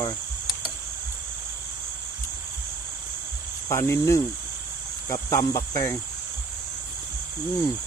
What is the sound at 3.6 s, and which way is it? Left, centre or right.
Speech, left.